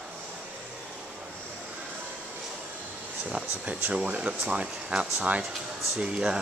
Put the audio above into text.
So that's a picture of what it looks like outside. See